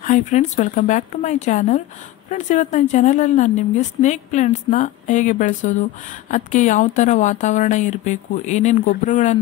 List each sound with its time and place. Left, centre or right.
0.0 s a woman's voice: left